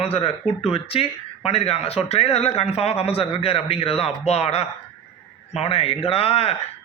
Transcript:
சாரை கூட்டு வச்சு பண்ணியிருக்காங்க. ஸோ ட்ரெய்லரில் கன்ஃபார்மாக கமல் சார் இருக்கார் அப்படிங்கிறது தான். அப்பாடா மவனே, எங்கடா.